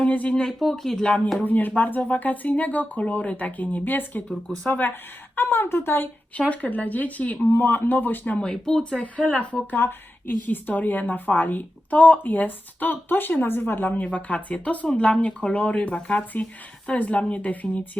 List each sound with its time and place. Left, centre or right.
0.0 s speech: left
0.6 s speech: centre
1.0 s a woman's voice: left
5.4 s speech: left
6.5 s a woman's voice: left
7.5 s a woman's voice: left
8.4 s speech: centre
9.7 s a woman's voice: left